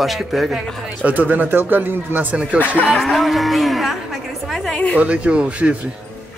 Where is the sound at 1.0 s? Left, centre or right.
Right.